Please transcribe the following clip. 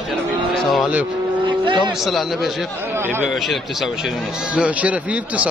السلام عليكم. كم الصلاة على النبي يا شيخ؟ يبيعوا 20 ب 29 ونص. بيع وشراء فيه ب.